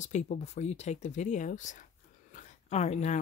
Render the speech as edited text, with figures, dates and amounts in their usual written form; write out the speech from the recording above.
People before you take the videos. All right, now.